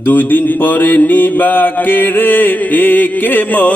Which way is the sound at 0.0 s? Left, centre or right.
Left.